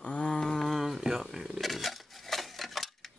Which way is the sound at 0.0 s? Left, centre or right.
Left.